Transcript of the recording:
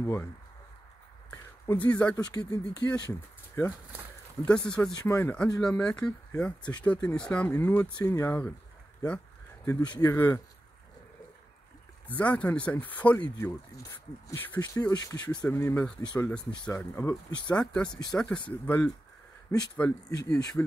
Wollen. Und sie sagt euch, geht in die Kirchen. Ja? Und das ist, was ich meine. Angela Merkel, ja, zerstört den Islam in nur 10 Jahren. Ja? Denn durch ihre... Satan ist ein Vollidiot. Ich verstehe euch, Geschwister, wenn jemand sagt, ich soll das nicht sagen. Aber ich sag das, weil, nicht weil ich will